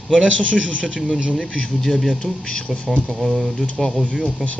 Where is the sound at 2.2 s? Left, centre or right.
Left.